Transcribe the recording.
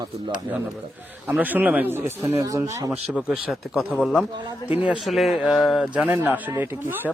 ধন্যবাদ। আমরা শুনলাম স্থানীয় একজন সমাজসেবকের সাথে কথা বললাম, তিনি আসলে জানেন না আসলে এটি কি সাপ।